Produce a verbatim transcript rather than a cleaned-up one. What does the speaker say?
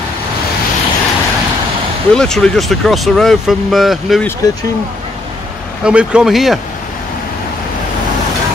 We're literally just across the road from uh, Newey's Kitchen, and we've come here.